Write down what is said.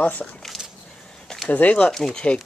Awesome. Because they let me take